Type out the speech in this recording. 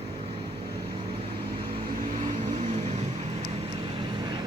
(no speech)